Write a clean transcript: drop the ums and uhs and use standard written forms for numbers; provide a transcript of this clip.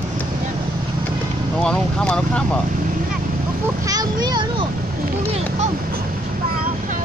នោះអានោះខំអានោះខំហ៎ ពូខំវានោះពូវាធំ។